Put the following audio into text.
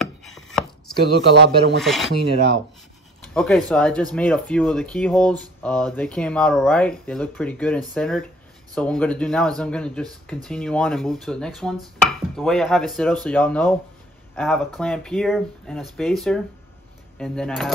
It's gonna look a lot better once I clean it out. Okay, so I just made a few of the keyholes. They came out all right. They look pretty good and centered. So what I'm gonna do now is I'm gonna just continue on and move to the next ones. The way I have it set up, so y'all know, I have a clamp here and a spacer, and then I have